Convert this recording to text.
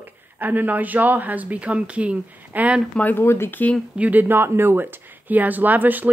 Adonijah has become king, and, my lord the king, you did not know it. He has lavishly